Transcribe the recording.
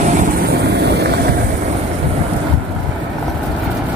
(no speech)